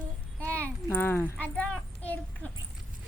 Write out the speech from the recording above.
ஆ. அதான் இருக்கும்.